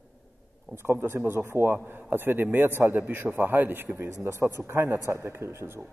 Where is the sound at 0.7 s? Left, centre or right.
Right.